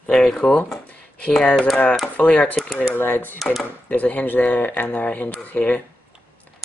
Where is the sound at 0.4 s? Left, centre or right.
Left.